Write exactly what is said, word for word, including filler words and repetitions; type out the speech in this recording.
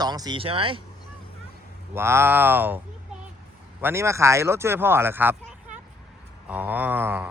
สองสีใช่ไหม ว้าว วันนี้มาขายรถช่วยพ่อเหรอครับ อ๋อ